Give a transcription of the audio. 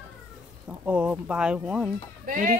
Or buy one. Maybe.